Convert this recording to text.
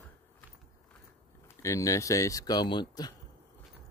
Ennen 7, mutta.